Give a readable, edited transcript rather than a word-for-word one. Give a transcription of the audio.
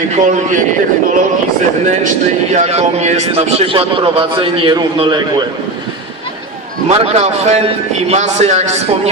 Jakiejkolwiek technologii zewnętrznej, jaką jest na przykład prowadzenie równoległe. Marka Fendt i Massey, jak wspomniałem,